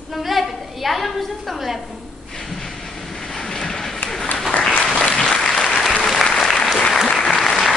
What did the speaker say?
Τον βλέπετε, οι άλλοι όμως δεν τον βλέπουν.